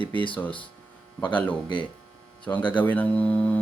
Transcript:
Pesos, baka lugi. So ang gagawin ng